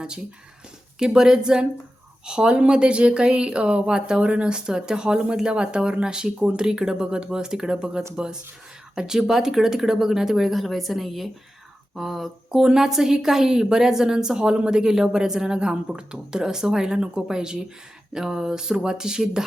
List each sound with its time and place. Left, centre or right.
0.9 s speech: centre